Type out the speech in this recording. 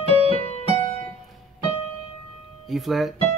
E flat.